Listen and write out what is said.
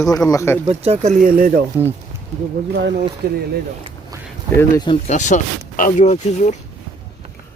জাযাকাল্লাহ খায়ের। बच्चा के लिए ले जाओ, जो बुजुर्ग है ना उसके लिए ले जाओ। এই দেখেন কাঁচা আজোয়া খেজুর।